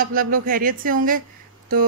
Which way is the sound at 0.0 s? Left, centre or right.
Right.